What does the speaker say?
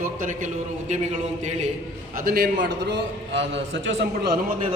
ಹೋಗ್ತಾರೆ ಕೆಲವರು ಉದ್ಯಮಿಗಳು ಅಂತೇಳಿ ಅದನ್ನೇನು ಮಾಡಿದ್ರು, ಸಚಿವ ಸಂಪುಟದ ಅನುಮೋದನೆ.